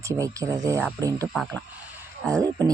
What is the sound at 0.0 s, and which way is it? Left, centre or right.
Speech, centre.